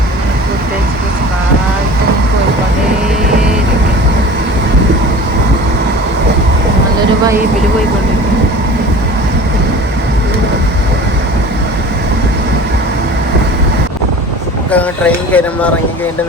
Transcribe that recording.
അങ്ങനെ കൂത്തേച്ചിട്ട് സുഖമായിട്ട് പോയിക്കൊണ്ടേയിരിക്കും. നല്ലൊരു വൈബിൽ പോയിക്കൊണ്ടിരിക്കും. ട്രെയിൻ കയറി നമ്മൾ ഇറങ്ങി കഴിഞ്ഞിട്ട്.